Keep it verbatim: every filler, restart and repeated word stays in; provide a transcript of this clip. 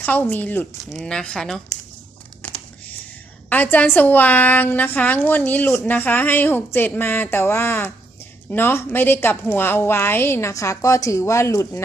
เข้ามีหลุดนะคะเนาะ อาจารย์สว่างนะคะ งวดนี้หลุดนะคะให้ หกเจ็ด มาแต่ว่า เนาะไม่ได้กลับหัวเอาไว้นะคะ ก็ถือว่าหลุด